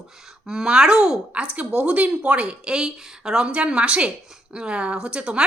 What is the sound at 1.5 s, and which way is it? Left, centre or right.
Speech, right.